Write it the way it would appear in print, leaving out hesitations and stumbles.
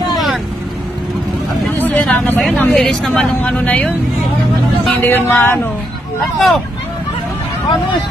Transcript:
Ano ba yun? Ang bilis naman nung ano na yun. Hindi yun maano. Ako! Ano?